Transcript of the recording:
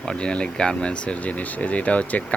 Originally গার্মেন্টসের জিনিস। এই যে এটা হচ্ছে।